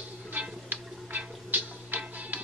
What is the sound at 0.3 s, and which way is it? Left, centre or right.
Music, right.